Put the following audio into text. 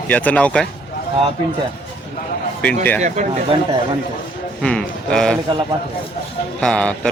याचं नाव काय? हा पिंट्या. पिंट्या. बंट्या बंट्या. पलीकडला पाच. हां, तर.